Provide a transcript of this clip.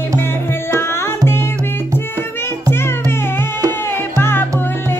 महलां दे विच विच वे बाबुल।